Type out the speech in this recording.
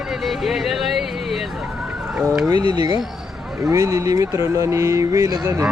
वेलेली का? वेलेली मित्रांनो आणि वेल झालेली.